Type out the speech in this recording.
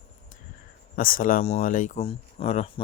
আসসালামু আলাইকুম।